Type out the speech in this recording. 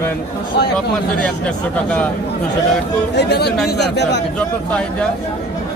সব মাছেরই 100-150 টাকা, 200 টাকা একটু যত চাহিদা।